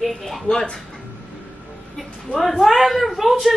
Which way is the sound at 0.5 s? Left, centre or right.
Centre.